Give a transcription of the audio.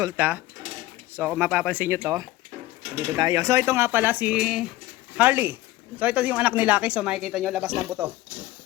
Resulta. So kung mapapansin nyo to, dito tayo. So ito nga pala si Harley. So ito yung anak ni Lucky. So makikita nyo, labas ng buto.